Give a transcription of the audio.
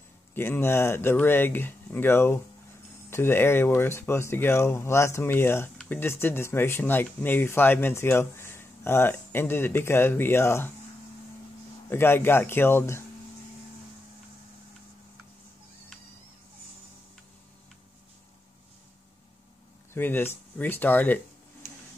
Get in the rig and go to the area where we're supposed to go. Last time we just did this mission like maybe 5 minutes ago. Ended it because a guy got killed. So we just restart it.